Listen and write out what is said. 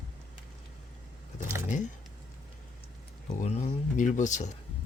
그 다음에 요거는 밀버섯.